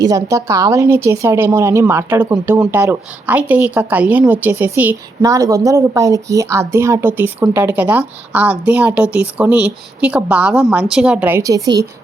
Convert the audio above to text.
ఇదంతా కావాలనే చేశాడేమోనని మాట్లాడుకుంటూ ఉంటారు. అయితే ఇక కళ్యాణ్ వచ్చేసేసి 400 రూపాయలకి అద్దె ఆటో తీసుకుంటాడు కదా, ఆ అద్దె ఆటో తీసుకొని ఇక బాగా మంచిగా డ్రైవ్ చేసి.